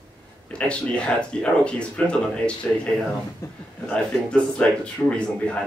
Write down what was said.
It actually had the arrow keys printed on HJKL. And I think this is like the true reason behind